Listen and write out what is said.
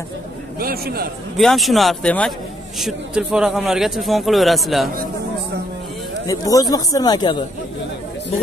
Bu ham shu narx. Bu ham shu narx demak. Shu telefon raqamlariga telefon qilaverasizlar. Bo'g'izmi qisirmi aka bu?